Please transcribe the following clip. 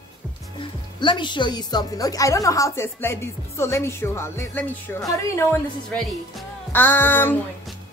Let me show you something. Okay, I don't know how to explain this, so let me show her. Let me show her. How do you know when this is ready?